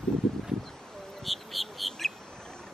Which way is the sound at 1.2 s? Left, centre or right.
Centre.